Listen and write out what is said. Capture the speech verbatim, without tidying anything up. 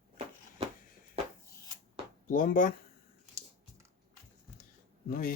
Пломба. Ну і